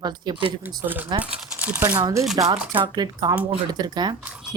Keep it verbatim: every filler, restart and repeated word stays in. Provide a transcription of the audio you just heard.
பார்த்துட்டு எப்படி இருக்குன்னு சொல்லுங்கள். இப்போ நான் வந்து dark chocolate compound எடுத்திருக்கேன்.